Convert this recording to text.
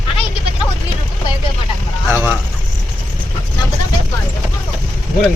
ஆனா இங்க பாத்தீங்கன்னா ஒரு வீடு இருக்கும், பயப்படவே மாட்டாங்க. ஆமாம். நம்ம தான் அப்படியே பயப்படணும்.